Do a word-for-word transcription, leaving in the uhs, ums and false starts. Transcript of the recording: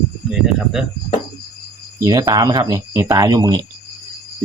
นี่นะครับเด้อ นี่ในตาไหมครับนี่นี่ตาอยู่มึงนี่